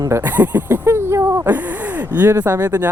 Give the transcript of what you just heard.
ഉണ്ട്. അയ്യോ, ഈ ഒരു സമയത്ത് ഞാൻ